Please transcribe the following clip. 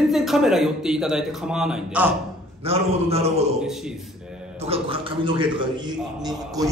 然カメラ寄っていただいて構わないんで。あ、なるほどなるほど。嬉しいですね。とか髪の毛とかにこう。